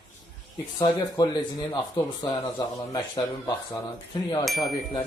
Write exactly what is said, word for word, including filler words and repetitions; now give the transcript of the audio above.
İqtisadiyyat Kollecinin avtobus dayanacağının, məktəbin, bağçanın, bütün iaşə obyektlərinin.